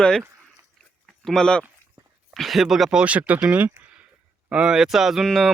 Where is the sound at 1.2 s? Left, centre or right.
Centre.